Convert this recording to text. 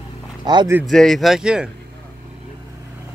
Α, DJ θα είχε.